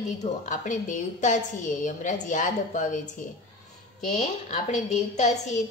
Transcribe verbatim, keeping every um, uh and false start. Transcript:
દીધો. આપણે દેવતા છીએ. યમરાજ યાદ અપાવે છે કે આપણે દેવતા છીએ.